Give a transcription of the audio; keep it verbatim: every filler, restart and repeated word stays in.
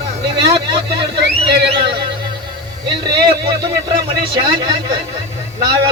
ನೀವ್ ಯಾಕೆ ಪುತ್ತನ್ ಇಡ್ತೀರ ಅಂತ ಕೇಳಿದೆ ನಾನು. ಇಲ್ರಿ, ಪುತ್ತನ್ ಇಟ್ರ ಮನಿ ಶಾಂತಿ ಅಂತ. ನಾವೆಲ್ಲ.